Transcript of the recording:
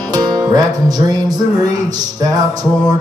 Wrapped in dreams that reached out toward.